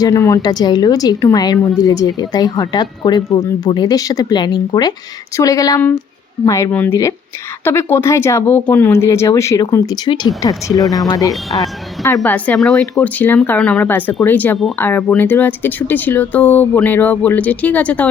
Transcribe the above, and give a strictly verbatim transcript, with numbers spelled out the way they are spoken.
যেন মনটা চাইলো যে একটু মায়ের মন্দিরে যেতে, তাই হঠাৎ করে বোন বোনেদের সাথে প্ল্যানিং করে চলে গেলাম মায়ের মন্দিরে। তবে কোথায় যাব, কোন মন্দিরে যাব সেরকম কিছুই ঠিকঠাক ছিল না আমাদের। আর আর বাসে আমরা ওয়েট করছিলাম, কারণ আমরা বাসে করেই যাব। আর বোনেদেরও আজকে ছুটি ছিল, তো বোনেরাও বললো যে ঠিক আছে তাহলে।